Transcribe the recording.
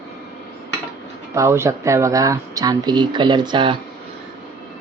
पाहू शकताय बघा, छानपैकी कलरचा.